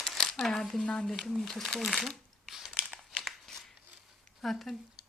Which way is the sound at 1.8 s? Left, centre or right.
Centre.